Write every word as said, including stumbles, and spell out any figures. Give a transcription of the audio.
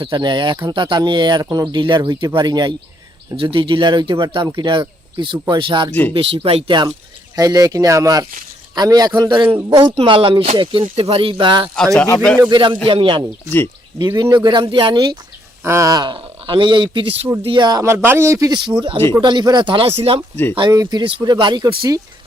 সেটা নেয়। এখন তা আমি আর কোনো ডিলার হইতে পারি নাই। যদি ডিলার হইতে পারতাম কিনা কিছু পয়সা আর একটু জি। বেশি পাইতাম, তাইলে কিনা আমার আমি এখন ধরেন বহুত মাল আমি সে কিনতে পারি বা আমি আচ্ছা, আপনার- বিভিন্ন গ্রাম দিয়ে আমি আনি। জি। বিভিন্ন গ্রাম দিয়ে আনি। আহ, আমি এই পিরিজপুর দিয়া, আমার বাড়ি এই পিরিজপুর, আমি জি। কোটালীপাড়া থানায় ছিলাম, জি। আমি পিরিজপুরে বাড়ি করছি।